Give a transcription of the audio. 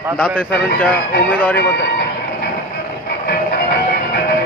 दाते सरांच्या उमेदवारीबद्दल.